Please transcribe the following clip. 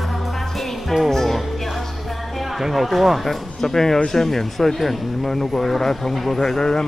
哦，人好多啊！这边有一些免税店，你们如果有来澎湖，可以在这边。